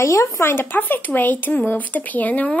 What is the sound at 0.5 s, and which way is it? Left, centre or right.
Speech, left.